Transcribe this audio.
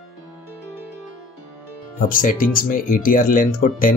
अब सेटिंग्स में ATR length को 10